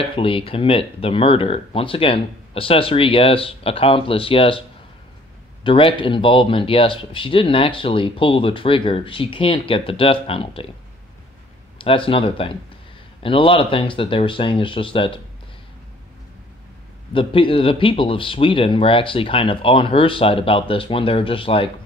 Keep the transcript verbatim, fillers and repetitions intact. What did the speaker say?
Directly commit the murder. Once again, accessory, yes. Accomplice, yes. Direct involvement, yes. If she didn't actually pull the trigger, she can't get the death penalty. That's another thing. And a lot of things that they were saying is just that the the people of Sweden were actually kind of on her side about this one. They were just like,